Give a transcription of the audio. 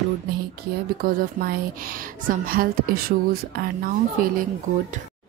Upload नहीं किया because of my some health issues and now feeling good.